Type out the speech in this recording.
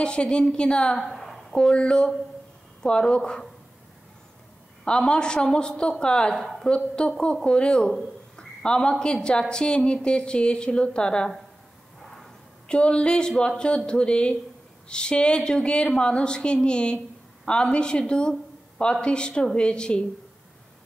সেদিন কিনা করল পরখ। আমার সমস্ত কাজ প্রত্যক্ষ করেও আমাকে যাচিয়ে নিতে চেয়েছিল তারা। 40 বছর ধরে সে যুগের মানুষকে নিয়ে আমি শুধু অতিষ্ঠ হয়েছি।